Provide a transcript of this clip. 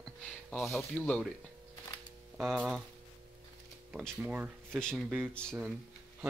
I'll help you load it. Bunch more fishing boots and